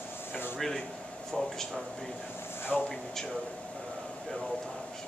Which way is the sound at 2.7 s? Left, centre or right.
Centre.